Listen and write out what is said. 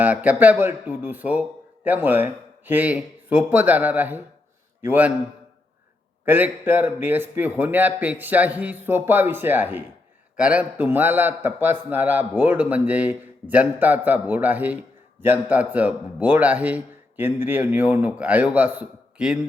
Capable to do so. त्यामुळे हे सोपं जाणार आहे. Even collector, DSP होण्यापेक्षाही सोपा विषय आहे, कारण तुम्हाला तपासणारा बोर्ड म्हणजे जनताचा बोर्ड आहे, जनताचं बोर्ड आहे. केंद्रीय निवडणूक आयोग असो, केंद्रीय.